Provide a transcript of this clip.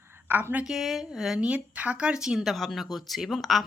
আপনাকে নিয়ে থাকার চিন্তা ভাবনা করছে এবং।